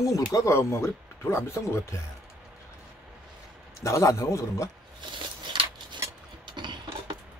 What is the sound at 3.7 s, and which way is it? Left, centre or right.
Speech, left.